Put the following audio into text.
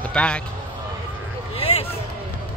The back. Yes.